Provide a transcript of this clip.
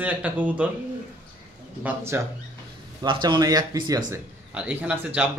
একটা কবুতর বাচ্চা, বাচ্চা মনে হয় এক পিসই আছে। আর এখানে আছে জাবরা।